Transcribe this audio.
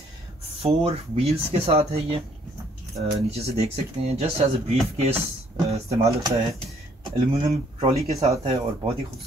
4 wheels के साथ है ये, नीचे से देख सकते हैं, just as a brief case इस्तेमाल होता है। एल्यूमिनियम ट्रॉली के साथ है और बहुत ही खूबसूरत।